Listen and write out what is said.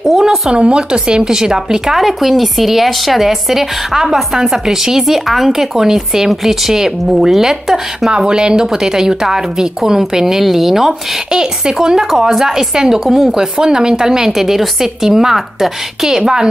Uno, sono molto semplici da applicare, quindi si riesce ad essere abbastanza precisi anche con il semplice bullet, ma volendo potete aiutarvi con un pennellino. E seconda cosa, essendo comunque fondamentalmente dei rossetti matte che vanno